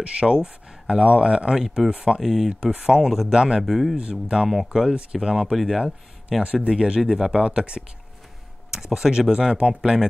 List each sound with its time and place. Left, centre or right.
0.0 s speech: right; by 2.5 s centre
2.6 s speech: centre
3.1 s speech: centre
3.3 s speech: right
3.6 s speech: centre
4.0 s speech: centre
5.5 s speech: centre
6.4 s speech: right
8.7 s speech: centre